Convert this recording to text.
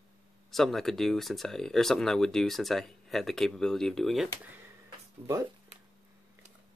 Something I could do since I, or something I would do since I had the capability of doing it. But